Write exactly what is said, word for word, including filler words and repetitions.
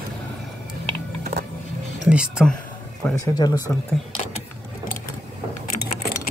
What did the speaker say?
Listo, parece ya lo solté.